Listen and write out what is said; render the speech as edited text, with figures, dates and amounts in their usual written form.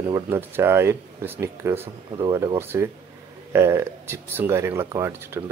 ഇവിടുന്ന് ഒരു ചായയും ഒരു സ്നിക്കേഴ്സും അതുപോലെ കുറച്ച് ചിപ്സും കാര്യങ്ങളൊക്കെ മേടിച്ചിട്ടുണ്ട്.